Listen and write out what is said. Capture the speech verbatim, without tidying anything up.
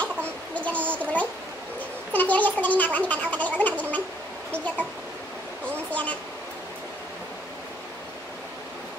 Katong video ni Quiboloy. So na-curious ko ganina ako ang gitan-aw kadali wa na ko gihuman. Video to. Ingon siya na.